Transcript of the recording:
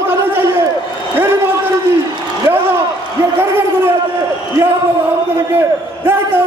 करनी चाहिए, मेरी बात करी थी, लिहाजा ये घर घर को ले आके ये आप लोग आम करेंगे। देखता।